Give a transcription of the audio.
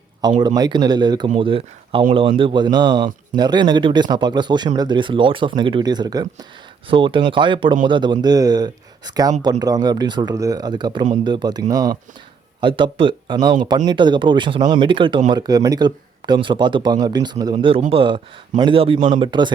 அவங்களோட மயக்க நிலையில் இருக்கும்போது அவங்கள வந்து பார்த்திங்கன்னா நிறைய நெகட்டிவிட்டிஸ் நான் பார்க்கல. Social media there is lots of negativities இருக்குது. ஸோ ஒருத்தவங்க காயப்படும் போது அதை வந்து ஸ்கேம் பண்ணுறாங்க அப்படின்னு சொல்கிறது, அதுக்கப்புறம் வந்து பார்த்திங்கன்னா அது தப்பு. ஆனால் அவங்க பண்ணிவிட்டு அதுக்கப்புறம் ஒரு விஷயம் சொன்னாங்க, மெடிக்கல் டேர்மாக இருக்குது, மெடிக்கல் டேர்ம்ஸில் பார்த்துப்பாங்க அப்படின்னு சொன்னது வந்து ரொம்ப மனிதாபிமானம் பெற்ற.